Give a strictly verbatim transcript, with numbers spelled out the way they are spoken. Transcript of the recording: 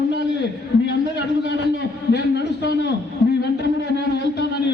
ఉండాలి. మీ అందరి అడుగుజాడల్లో నేను నడుస్తాను, మీ వెంట కూడా నేను వెళ్తానని.